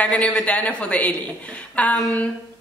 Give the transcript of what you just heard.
Gegenüber denen von der Eli.